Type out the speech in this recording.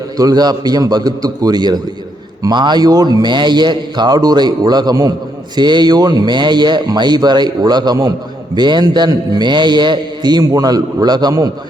தொல்காப்பியம் வகுத்து கூறுகிறது. மாயோன் மேய காடுறை உலகமும், சேயோன் மேய மைவரை உலகமும், வேந்தன் மேய தீம்புணல் உலகமும்,